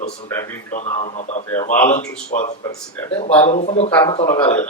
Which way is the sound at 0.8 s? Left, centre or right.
Centre.